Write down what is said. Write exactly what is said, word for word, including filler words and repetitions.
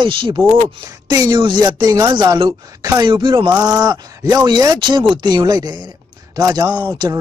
ရှိဖို့သင်ယူစရာသင်ခန်းစာလို့ခံယူပြီးတော့မှရောင့်ရဲခြင်းကိုသင်ယူလိုက်တယ်တဲ့။ဒါကြောင့်ကျွန်တော်